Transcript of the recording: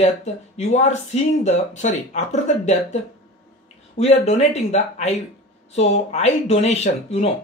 Death, you are seeing the, sorry, after the death, we are donating the eye. So eye donation, you know.